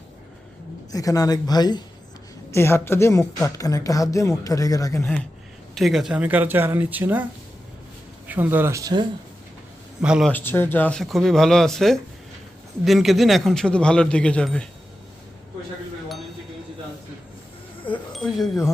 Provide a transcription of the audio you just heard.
এখানে আরেক ভাই, এই হাতটা দিয়ে মুখটা আটকান, একটা হাত দিয়ে মুখটা ঢেকে রাখেন। হ্যাঁ ঠিক আছে, আমি কারো চেহারা নিচ্ছি না। সুন্দর আসছে, ভালো আসছে, যা আছে খুবই ভালো আছে। দিনকে দিন এখন শুধু ভালোর দিকে যাবে। ওই যে।